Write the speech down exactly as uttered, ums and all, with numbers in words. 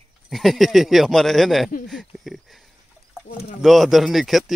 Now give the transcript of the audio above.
અમારે છે ને દસ ધરની ખેતી.